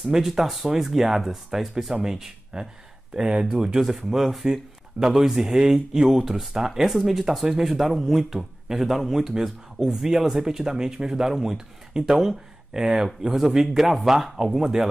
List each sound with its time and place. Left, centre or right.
0.0 s a man's voice: centre